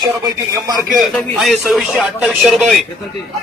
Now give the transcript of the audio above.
रुपये 3 मार्क आहे. 2600, 2800 रुपये.